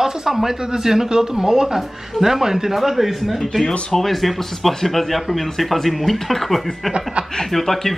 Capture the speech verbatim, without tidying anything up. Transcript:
Nossa, essa mãe tá desejando que o outro morra. Né, mãe? Não tem nada a ver isso, né? E eu sou um exemplo, vocês podem se basear por mim, não sei fazer muita coisa. Eu tô aqui.